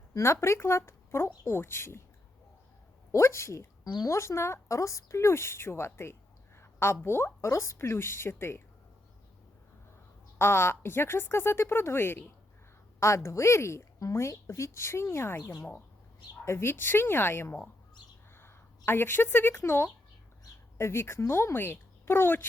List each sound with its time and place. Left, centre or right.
0.2 s a woman's voice: left
3.1 s a woman's voice: left
10.3 s a woman's voice: left